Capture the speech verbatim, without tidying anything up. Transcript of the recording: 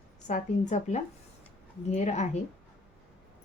सात इंच आपला घेर आहे.